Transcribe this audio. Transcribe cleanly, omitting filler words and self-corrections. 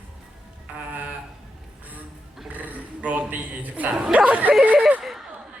โรตี13 โรตี